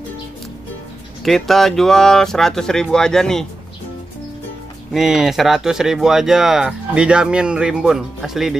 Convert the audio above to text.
Kita jual 100.000 aja nih. Nih 100.000 aja, dijamin rimbun, asli.